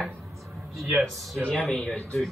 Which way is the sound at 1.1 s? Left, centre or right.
Centre.